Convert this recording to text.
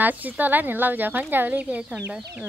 Tsis tau laib niam laus cov khaub ncaws li ces thaum ntawd.